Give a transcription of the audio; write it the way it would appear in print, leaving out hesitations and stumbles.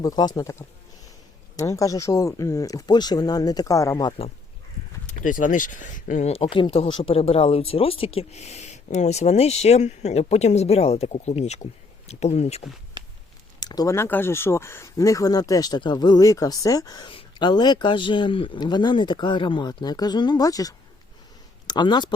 Класна така. Він каже, що в Польщі вона не така ароматна. Тобто вони ж, окрім того, що перебирали ці ростики, ось вони ще потім збирали таку клубничку, полуничку. То вона каже, що в них вона теж така велика, все, але, каже, вона не така ароматна. Я кажу: "Ну бачиш, а в нас